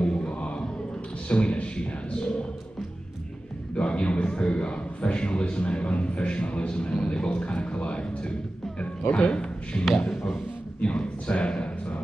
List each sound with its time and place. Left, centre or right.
0.0 s music: left
1.3 s a man's voice: left
3.7 s a man's voice: left
9.3 s a man's voice: left
10.1 s a sound: centre
10.8 s a man's voice: left